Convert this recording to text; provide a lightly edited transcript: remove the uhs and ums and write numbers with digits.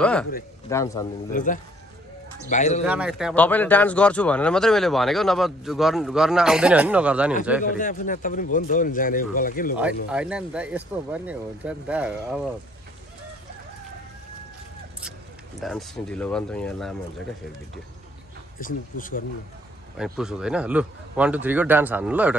Dance हानिदिनु। तपाईँले dance गर्छु भनेर मात्रै मैले भनेको, नभए गर्न आउँदैन भने नगर्दा नि हुन्छ है। फेरि आफू नाता पनि भयो नि त, जाने कसलाई के लुकाउनु होइन नि त, यस्तो पनि हुन्छ नि त। अब डान्स नि ढिलो भयो नि त, यहाँ लामो हुन्छ क्या फेरि भिडियो। एकछिन पुस गर्नु न। होइन पुस हुँदैन। लु 1 2 3 को डान्स हान्नु ल एउटा।